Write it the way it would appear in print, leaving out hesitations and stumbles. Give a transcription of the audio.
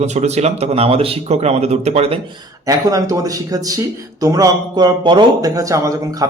ছোট ছিলাম তখন আমাদের শিক্ষকরা আমাদের ধরতে পারে নাই। এখন আমি তোমাদের শিখাচ্ছি, তোমরা অঙ্ক করার পরেও দেখা যাচ্ছে আমরা যখন খাতা